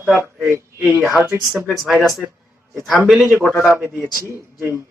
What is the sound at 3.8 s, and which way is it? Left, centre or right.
Speech, right.